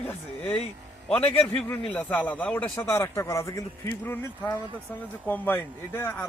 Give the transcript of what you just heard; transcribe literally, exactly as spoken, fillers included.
ঠিক আছে, এই অনেকের ফিপ্রোনিল আছে আলাদা, ওটার সাথে আর একটা করা আছে, কিন্তু ফিপ্রোনিল থায়ামেথক্সামের যে কম্বাইন্ড, এটা আর।